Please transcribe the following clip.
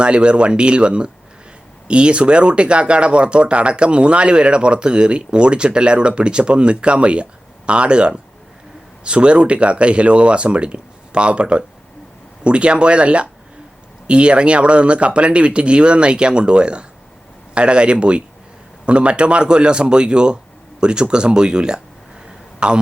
4 പേർ വണ്ടിയിൽ വന്ന് ഈ സുബൈറൂട്ടിക്കാക്കയുടെ പുറത്തോട്ടടക്കം 3-4 പേരുടെ പുറത്ത് കയറി ഓടിച്ചിട്ട് എല്ലാവരും കൂടെ പിടിച്ചപ്പം നിൽക്കാൻ വയ്യ, ആടുകയാണ്. സുബൈറൂട്ടിക്കാക്ക ഇഹലോകവാസം പിടിഞ്ഞു. പാവപ്പെട്ടവൻ കുടിക്കാൻ പോയതല്ല, ഈ ഇറങ്ങി അവിടെ നിന്ന് കപ്പലണ്ടി വിറ്റ് ജീവിതം നയിക്കാൻ കൊണ്ടുപോയതാണ്. അയാളുടെ കാര്യം പോയി. അതുകൊണ്ട് മറ്റന്മാർക്കും എല്ലാം സംഭവിക്കുമോ? ഒരു ചുക്കും സംഭവിക്കില്ല.